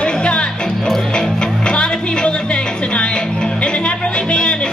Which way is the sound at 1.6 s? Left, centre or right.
Centre.